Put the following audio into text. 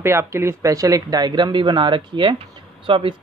पे आपके लिए स्पेशल एक डायग्राम भी बना रखी है, सो आप इस।